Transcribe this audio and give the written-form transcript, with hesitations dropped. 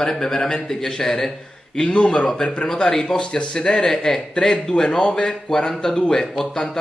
Farebbe veramente piacere. Il numero per prenotare i posti a sedere è 329 42 89.